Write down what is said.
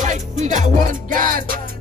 We got one God.